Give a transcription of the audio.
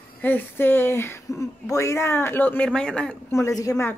Voy a ir a... Mi hermana, como les dije, me va a